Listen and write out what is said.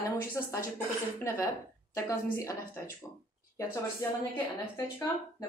Nemůže se stát, že pokud se vypne web, tak vám zmizí NFTčko. Já třeba, když se dívám na nějaké NFTčka,